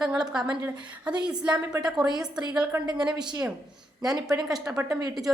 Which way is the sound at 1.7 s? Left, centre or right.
Right.